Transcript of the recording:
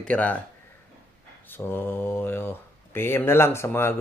Tira. So, PM na lang sa mga